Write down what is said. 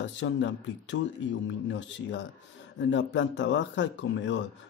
De amplitud y luminosidad. En la planta baja el comedor.